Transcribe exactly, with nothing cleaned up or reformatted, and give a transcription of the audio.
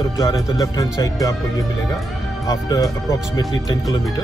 तरफ जा रहे हैं तो left hand side पे आपको ये मिलेगा after approximately ten kilometre.